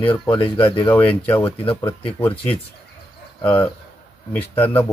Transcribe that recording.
Junior college Gadegaon यांच्या वतीनं प्रत्येक वर्षीच मिष्टान्न.